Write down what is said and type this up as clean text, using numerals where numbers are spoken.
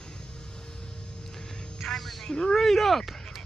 Straight up.